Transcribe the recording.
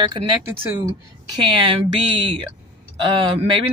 Connected to can be maybe.